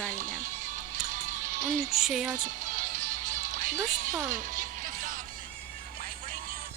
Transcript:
Herhalde. 13 şeyi aç. Dostlar.